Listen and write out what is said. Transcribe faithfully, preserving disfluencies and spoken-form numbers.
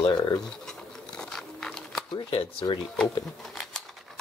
Blurb. Weird that it's already open.